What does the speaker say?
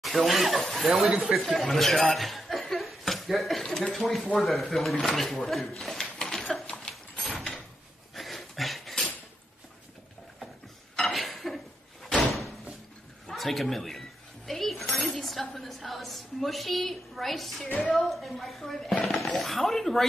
They only do 15. I'm in the shot. Get 24 then if they only do 24 tubes. We'll take a million. They eat crazy stuff in this house. Mushy rice cereal and microwave eggs. Well, how did rice